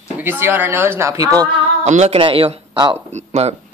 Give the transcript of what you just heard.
We can see out our nose now, people. I'm looking at you. Oh,